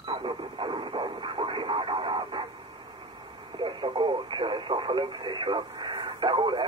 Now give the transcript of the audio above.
Das ist doch gut, ist doch vernünftig, wa? Na gut.